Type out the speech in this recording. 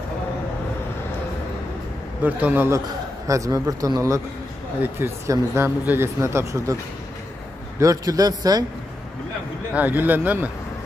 1 tonnalık, həcmi 1 tonnalık elektrikamizdan öz egasına topshirdik. 4 guldan sen? Ha, gullandanmi?